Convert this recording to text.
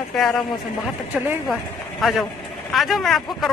प्यारा मौसम। बाहर तक चले एक बार, आ जाओ आ जाओ, मैं आपको करो।